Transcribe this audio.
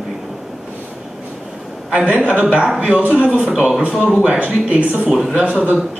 And then at the back, we also have a photographer who actually takes the photographs of the